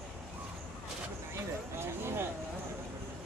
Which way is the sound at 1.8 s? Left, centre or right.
Right.